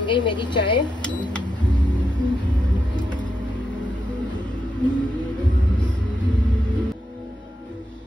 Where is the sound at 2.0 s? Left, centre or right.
Centre.